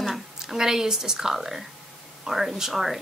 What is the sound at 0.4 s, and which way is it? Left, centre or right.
Speech, centre.